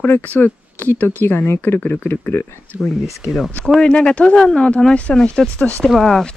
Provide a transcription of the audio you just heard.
これすごい木と木がね、くるくるくるくるすごいんですけど、こういうなんか登山の楽しさの一つとしては、普